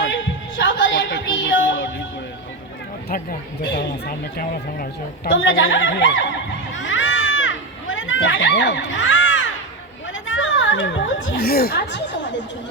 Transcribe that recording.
সকলের প্রিয়। থাক না, যেতে হবে না, সামনে ক্যামেরা ফ্যামেরা আছে। তোমরা জানো না? জানো? So, আমি বলছি, আছি তোমাদের জন্য।